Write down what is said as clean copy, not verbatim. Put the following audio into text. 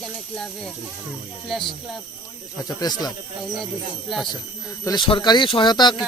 এখানে ক্লাবে, press club. আচ্ছা, প্রেস ক্লাব। এনে দিছে। আচ্ছা, তাহলে সরকারি সহায়তা?